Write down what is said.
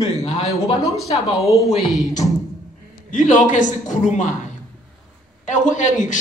Ngayo ngoba lo mhlaba owethu, yilokho esikhulumayo.